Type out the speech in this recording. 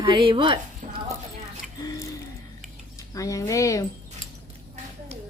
ขายดีเพิด เอาอย่างเด้